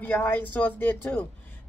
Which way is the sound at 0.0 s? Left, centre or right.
Left.